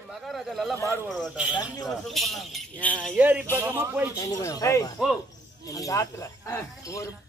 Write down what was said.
மகாராஜா நல்லா மாடு ஓடுவார். ஏரி பக்கமா போய் அந்த ஆத்துல ஒரு.